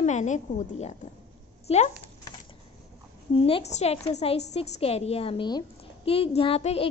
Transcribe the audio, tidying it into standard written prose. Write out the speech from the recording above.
मैंने खो दिया था। Clear? Next exercise 6 कह रही है हमें कि यहाँ पे एक